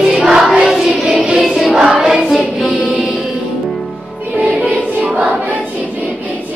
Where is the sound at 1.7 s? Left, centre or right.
Centre.